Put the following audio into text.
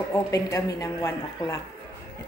Open kami ng 1 o'clock.